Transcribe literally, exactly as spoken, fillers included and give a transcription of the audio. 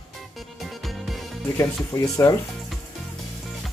You can see for yourself.